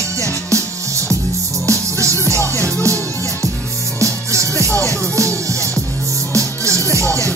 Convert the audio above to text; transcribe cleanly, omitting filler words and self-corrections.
Plus fort que nous. Plus fort que vous. Plus fort que